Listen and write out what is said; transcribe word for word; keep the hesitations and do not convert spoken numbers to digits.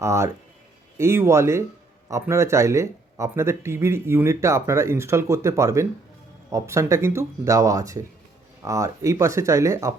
আর এই ওয়ালে আপনারা চাইলে আপনাদের টিভির ইউনিটটা আপনারা ইনস্টল করতে পারবেন, অপশানটা কিন্তু দেওয়া আছে। আর এই পাশে চাইলে।